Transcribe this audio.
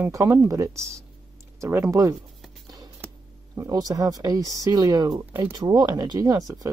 Uncommon, but it's the red and blue. We also have a Celio, a draw energy. That's the first